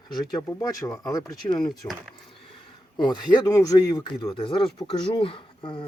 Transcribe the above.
Життя побачила, але причина не в цьому. От, я думав вже її викидувати. Зараз покажу.